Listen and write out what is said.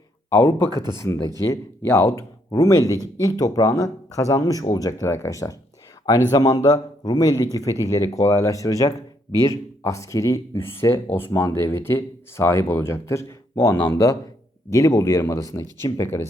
Avrupa kıtasındaki yahut Rumeli'deki ilk toprağını kazanmış olacaktır arkadaşlar. Aynı zamanda Rumeli'deki fetihleri kolaylaştıracak bir askeri üsse Osmanlı Devleti sahip olacaktır. Bu anlamda Gelibolu Yarımadası'ndaki Çimpe Kalesi.